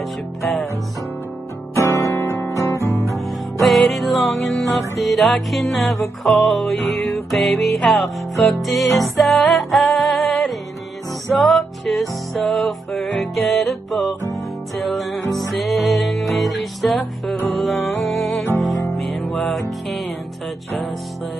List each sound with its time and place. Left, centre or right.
1.9 s music: left
2.2 s guitar: left
3.6 s music: centre